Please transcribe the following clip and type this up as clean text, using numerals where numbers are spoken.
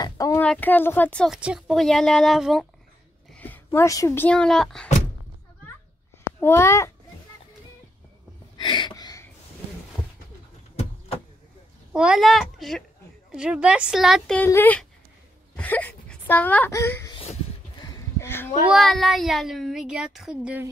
On n'a que le droit de sortir pour y aller à l'avant. Moi, je suis bien là. Ouais. Voilà, je baisse la télé. Ça va? Voilà, il y a le méga truc de